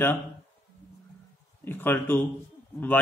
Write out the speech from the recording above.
Equal to y.